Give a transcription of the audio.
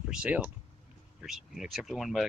For sale, except for the one by